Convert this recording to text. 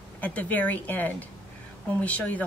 At the very end, when we show you the